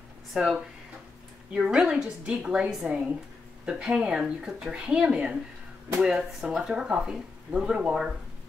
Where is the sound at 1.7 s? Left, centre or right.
Centre.